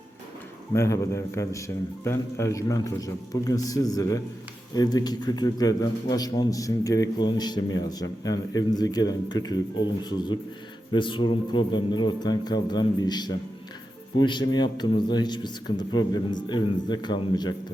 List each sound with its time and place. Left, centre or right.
0.7 s a man's voice: centre